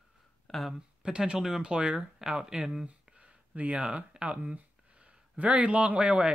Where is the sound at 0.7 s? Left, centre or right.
Centre.